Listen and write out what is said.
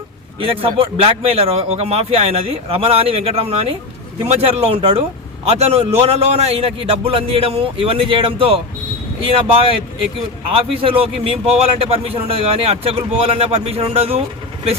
ఈయనకు support black mailer ఒక mafia ఆయనది, రమణ అని, వెంకటరమణ అని తిమ్మచర్లలో ఉంటాడు. అతను లోన ఈయనకి డబ్బులు అందియడము ఇవన్నీ చేయడంతో ఈయన బాగా ఎక్కువ ఆఫీసులోకి మేము పోవాలంటే పర్మిషన్ ఉండదు, కానీ అర్చకులు పోవాలన్నా పర్మిషన్ ఉండదు. ప్లస్.